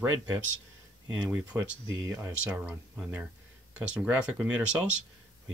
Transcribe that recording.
Red pips, and we put the Eye of Sauron on there. Custom graphic we made ourselves.